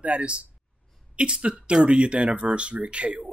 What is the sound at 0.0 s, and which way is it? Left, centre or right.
Speech, right.